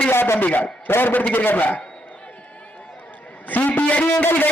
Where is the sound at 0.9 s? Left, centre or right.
Left.